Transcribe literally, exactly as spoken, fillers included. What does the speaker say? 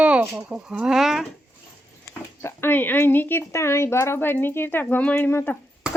ઓહો, હા, તો અહીં અહીં નીકળતા, અહીં બરોબર નીકળતા ગમાણીમાં તો.